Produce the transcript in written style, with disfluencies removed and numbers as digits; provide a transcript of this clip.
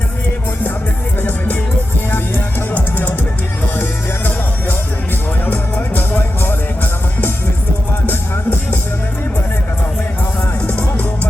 มีคนทำอย่างนี้ก็ยังไม่มีลูกเมียเมียเขาหลอกเดียวเป็นนิดหน่อยเมียเขาหลอกเดียวเป็นนิดหน่อยเอาเรือไว้เรือไว้ขอเด็กกันนะมันคือตัวบ้านนะคันที่เสือไม่มีเบอร์ในกระเป๋าไม่เอาให้มองดู